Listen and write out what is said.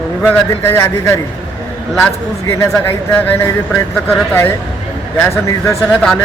विभागातील काही अधिकारी लाचपूस घेण्याचा काही ना काही प्रयत्न करत आहे, हे असं निदर्शनात आले.